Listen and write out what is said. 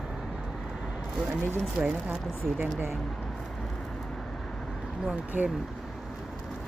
โอ้อันนี้ยิ่งสวยนะคะ เป็นสีแดงๆ ม่วงเข้ม